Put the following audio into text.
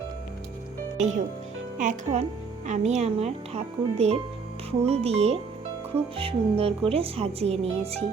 যাই হোক, এখন আমি আমার ঠাকুরদের ফুল দিয়ে খুব সুন্দর করে সাজিয়ে নিয়েছি।